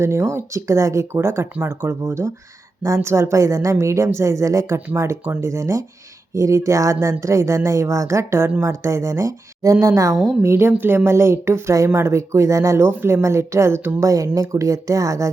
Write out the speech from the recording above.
ನೀವು ಚಿಕ್ಕದಾಗಿ ಕೂಡ ಕಟ್ ಮಾಡ್ಕೊಳ್ಬೋದು. ನಾನು ಸ್ವಲ್ಪ ಇದನ್ನು ಮೀಡಿಯಮ್ ಸೈಜಲ್ಲೇ ಕಟ್ ಮಾಡಿಕೊಂಡಿದ್ದೇನೆ. ಈ ರೀತಿ ಆದ ನಂತರ ಇದನ್ನು ಇವಾಗ ಟರ್ನ್ ಮಾಡ್ತಾ ಇದ್ದೇನೆ. ಇದನ್ನು ನಾವು ಮೀಡಿಯಮ್ ಫ್ಲೇಮಲ್ಲೇ ಇಟ್ಟು ಫ್ರೈ ಮಾಡಬೇಕು. ಇದನ್ನು ಲೋ ಫ್ಲೇಮಲ್ಲಿ ಇಟ್ಟರೆ ಅದು ತುಂಬ ಎಣ್ಣೆ ಕುಡಿಯುತ್ತೆ. ಹಾಗಾಗಿ.